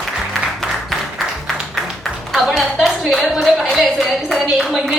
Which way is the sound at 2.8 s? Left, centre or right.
Centre.